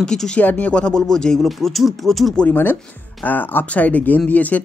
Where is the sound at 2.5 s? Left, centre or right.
Left.